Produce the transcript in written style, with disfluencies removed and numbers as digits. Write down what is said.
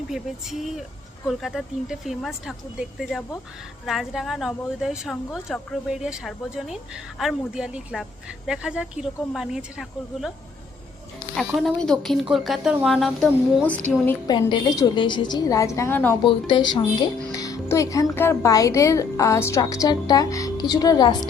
ভেবেছি কলকাতার তিনটে ফেমাস ঠাকুর দেখতে যাব, রাজডাঙ্গা নবোদয় সংঘ, চক্রবেড়িয়া সার্বজনীন আর মুদিয়ালি ক্লাব। দেখা যাক কীরকম বানিয়েছে ঠাকুরগুলো। এখন আমি দক্ষিণ কলকাতার one of the most unique প্যান্ডেলে চলে এসেছি, রাজডাঙ্গা নবোদয়ের সঙ্গে। তো এখানকার বাইরের স্ট্রাকচারটা কিছুটা রাস্টিক।